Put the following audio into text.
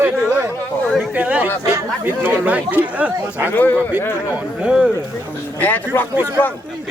บิ๊กนอนลง สาธุว่าบิ๊กนอน แพ้สกลอง สกลอง